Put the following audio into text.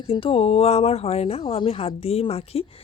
কিন্তু ও আমার হয় না, ও আমি হাত দিয়েই মাখি।